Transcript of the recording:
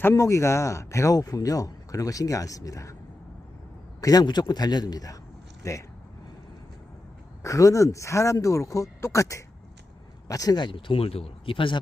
산모기가 배가 고프면요, 그런 거 신경 안 씁니다. 그냥 무조건 달려듭니다. 네. 그거는 사람도 그렇고 똑같아요. 마찬가지입니다. 동물도 그렇고.